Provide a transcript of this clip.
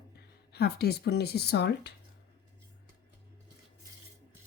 Half টি spoon নিছি salt.